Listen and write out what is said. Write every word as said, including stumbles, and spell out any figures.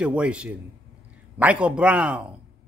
Situation. Michael Brown.